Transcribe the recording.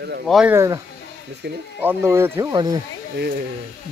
होइन, on the way थियौँ अनि। ए।